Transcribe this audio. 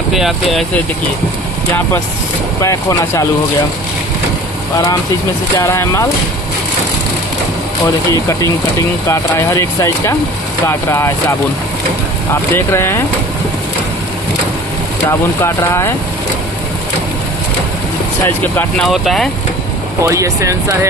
आते आते ऐसे देखिए यहाँ पर पैक होना चालू हो गया। आराम से इसमें से जा रहा है माल। और देखिए कटिंग कटिंग काट रहा है, हर एक साइज का काट रहा है साबुन। आप देख रहे हैं साबुन काट रहा है, साइज का काटना होता है। और ये सेंसर है।